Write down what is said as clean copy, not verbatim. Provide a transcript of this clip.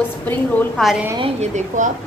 Spring roll खा रहे हैं, ये देखो आप।